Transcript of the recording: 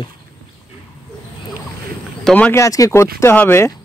তোমাকে আজকে করতে হবে।